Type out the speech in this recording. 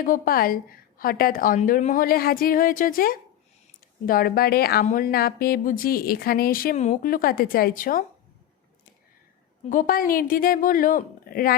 গোপাল, হঠাৎ অন্দরমহলে হাজির হয়েছ যে? দরবারে আমল না পেয়ে বুঝি এখানে এসে মুখ লুকাতে চাইছ? গোপাল নির্দ্বিধায় বলল,